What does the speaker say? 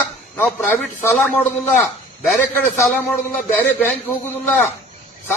ನಾವು ಪ್ರೈವೇಟ್ ಸಾಲ ಮಾಡೋದಿಲ್ಲ, ಬೇರೆ ಕಡೆ ಸಾಲ ಮಾಡೋದಿಲ್ಲ, ಬೇರೆ ಬ್ಯಾಂಕ್ ಹೋಗುದಿಲ್ಲ.